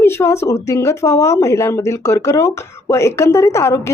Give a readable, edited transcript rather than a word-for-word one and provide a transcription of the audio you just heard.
विश्वास वृद्धिंगत व्हावा, महिलांमधील कर्करोग व एकंदरीत आरोग्य.